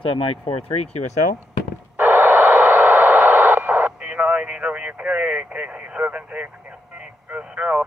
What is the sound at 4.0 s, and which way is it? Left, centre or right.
Radio, centre.